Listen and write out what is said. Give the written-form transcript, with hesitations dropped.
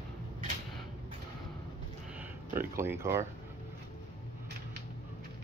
Pretty clean car.